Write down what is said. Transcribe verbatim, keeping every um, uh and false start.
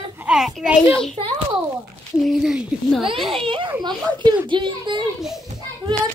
Alright, ready? Fell. No, you're not. I am. I'm not gonna do anything.